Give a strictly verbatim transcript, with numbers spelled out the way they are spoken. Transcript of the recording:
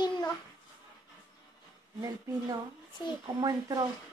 Pino. ¿En el pino? Sí. ¿Y cómo entró?